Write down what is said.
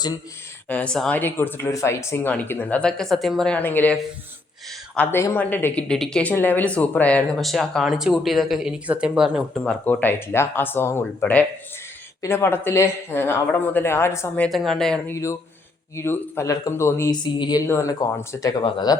സാരിയൊക്കെ കൊടുത്തിട്ടുള്ളൊരു fight scene കാണിക്കുന്നുണ്ട്. അതൊക്കെ സത്യം പറയുകയാണെങ്കിൽ അദ്ദേഹം അതിന്റെ ഡെഡിക്കേഷൻ ലെവൽ സൂപ്പറായിരുന്നു. പക്ഷേ ആ കാണിച്ചു കൂട്ടിയതൊക്കെ എനിക്ക് സത്യം പറഞ്ഞാൽ ഒട്ടും വർക്കൗട്ടായിട്ടില്ല, ആ സോങ് ഉൾപ്പെടെ. പിന്നെ പടത്തിൽ അവിടെ മുതൽ ആ ഒരു സമയത്തെങ്ങാണ്ടായിരുന്നു ഈ ഒരു പലർക്കും തോന്നി ഈ സീരിയൽ എന്ന് പറഞ്ഞ കോൺസെപ്റ്റൊക്കെ വന്നത്.